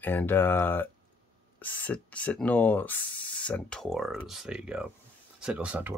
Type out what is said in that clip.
And Citanul Centaurs. There you go. Citanul Centaurs.